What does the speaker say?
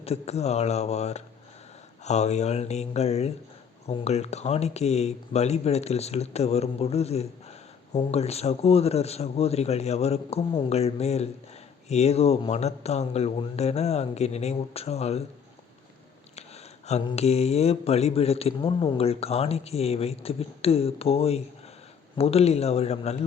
ஆளாவார். ஆகையால் நீங்கள் உங்கள் காணிக்கையை பலிபீடத்தில் செலுத்த வரும்பொழுது உங்கள் சகோதரர் சகோதரிகள் எவருக்கும் உங்கள் மேல் ஏதோ மனத்தாங்கல் உண்டென அங்கே நினைவுற்றால், அங்கேயே பலிபீடத்தின் முன் உங்கள் காணிக்கையை வைத்துவிட்டு போய் முதலில் அவரிடம்.